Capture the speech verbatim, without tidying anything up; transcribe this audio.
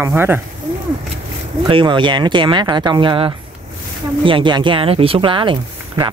Không hết rồi. Khi mà vàng nó che mát ở trong vàng vàng cha nó bị sút lá liền. Rập.